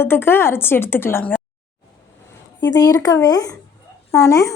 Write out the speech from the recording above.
அதுக்கு அரைச்சி எடுத்துக்கலாங்க. இது இருக்கவே நான்.